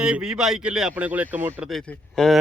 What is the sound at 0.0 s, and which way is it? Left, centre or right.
Speech, centre.